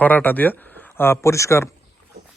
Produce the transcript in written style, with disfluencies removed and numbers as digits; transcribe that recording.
সরাটা দিয়ে পরিষ্কার।